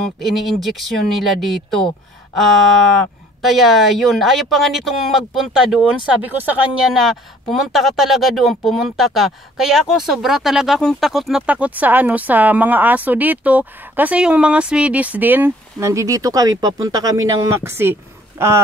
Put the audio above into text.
Ini-injection nila dito. Kaya yun, ayaw pa nga nitong magpunta doon. Sabi ko sa kanya na pumunta ka talaga doon, pumunta ka. Kaya ako sobra talaga akong takot na takot sa ano, sa mga aso dito. Kasi yung mga Swedish din, nandito kami, papunta kami ng Maxi.